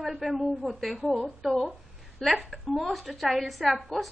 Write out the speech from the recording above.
पे मूव होते हो तो left most child से आपको।